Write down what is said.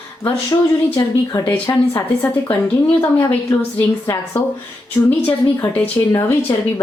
વર્ષો જૂની ચરબી ઘટે છે અને સાથે સાથે કન્ટિન્યુ તમે આ weight loss rings રાખશો, જૂની ચરબી ઘટે છે, નવી ચરબી.